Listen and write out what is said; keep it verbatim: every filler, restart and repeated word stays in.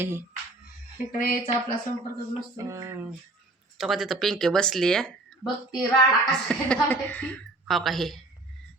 इकडे यायचा आपला संपर्कच नसतो. हम्म. तो का तिथं पिंकी बसली आहे. बघ ती राडा कसा काय झालाय ती. हो का हे.